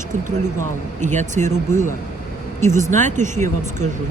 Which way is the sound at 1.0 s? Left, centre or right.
Right.